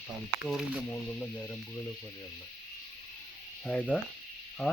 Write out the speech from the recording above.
തലച്ചോറിന്റെ മുകളിലുള്ള ഞരമ്പുകൾ പോലെയുള്ള, അതായത് ആ.